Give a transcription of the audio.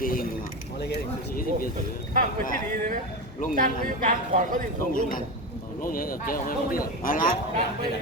เองเนาะ ตั้งไว้ที่ดีเลยนะ ลง ตั้งไว้กลางก่อนเขาสิ ลงยังกัน ลงยังกับแก้วไม่ได้ เอาละ